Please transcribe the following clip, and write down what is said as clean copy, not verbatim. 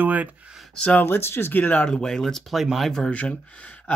It. So let's just get it out of the way. Let's play my version.